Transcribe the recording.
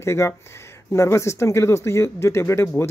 रखेगा। Nervous system के लिए दोस्तों ये जो टेबलेट है बहुत।